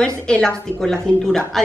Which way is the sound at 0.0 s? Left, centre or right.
Centre.